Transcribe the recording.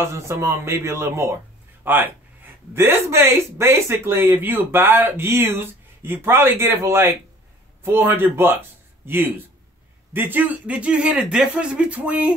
Some on, maybe a little more. All right. This bass, basically, if you buy it used, you probably get it for like 400 bucks used. Did you hear the difference between?